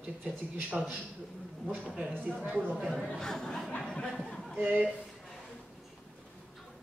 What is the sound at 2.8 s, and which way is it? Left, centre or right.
Speech, centre.